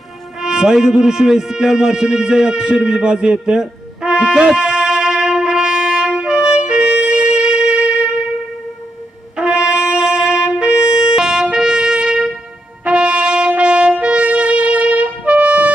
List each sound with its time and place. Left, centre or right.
0.3 s a man's voice: centre
3.4 s music: centre
9.3 s wind instrument: right
11.5 s trumpet: centre
12.8 s brass instrument: right
13.6 s trumpet: right
14.0 s music: right